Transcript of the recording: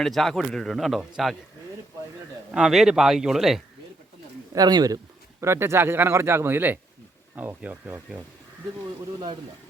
വേണ്ടി ചാക്ക് കൂടി ഇട്ടിട്ടുണ്ട് കണ്ടോ? ചാക്ക്. ആ വേര് പാകിക്കോളൂ അല്ലേ? ഇറങ്ങി വരും. ഒരൊറ്റ ചാക്ക്, കാരണം കുറച്ച് ചാക്ക് മതി അല്ലേ? ആ, okay okay okay okay. ഇത് ഒരു കൊല്ലമായിട്ടില്ല.